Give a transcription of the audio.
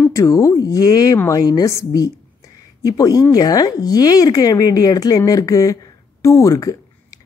Into A minus B. இப்போ இங்கே ஏ இருக்க வேண்டிய இடத்துல என்ன இருக்குது? 2 இருக்குது.